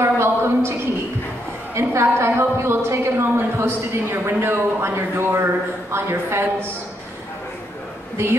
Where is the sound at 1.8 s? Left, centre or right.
Right.